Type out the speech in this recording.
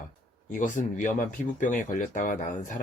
이것은 위험한 피부병에 걸렸다가 나은 사람.